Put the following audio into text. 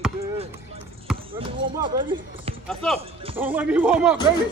Let me warm up, baby. That's up. Don't let me warm up, baby.